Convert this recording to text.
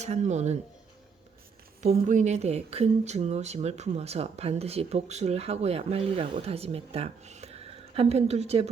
산모는 본부인에 대해 큰 증오심을 품어서 반드시 복수를 하고야 말리라고 다짐했다. 한편 둘째